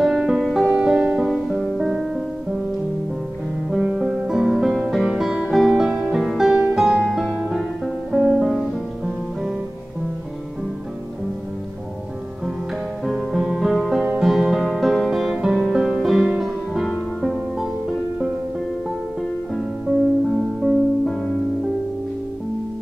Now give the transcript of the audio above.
(no speech)